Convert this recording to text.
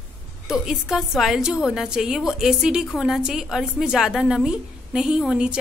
तो इसका सॉइल जो होना चाहिए वो एसिडिक होना चाहिए और इसमें ज़्यादा नमी नहीं होनी चाहिए।